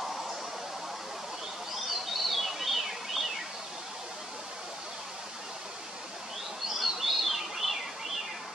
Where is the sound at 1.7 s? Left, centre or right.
Centre.